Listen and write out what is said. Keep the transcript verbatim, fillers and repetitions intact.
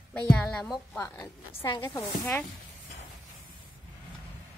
Bây giờ là múc bỏ sang cái thùng khác.